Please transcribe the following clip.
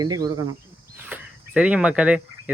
கிண்டி கொடுக்கணும். சரிங்க மக்களே.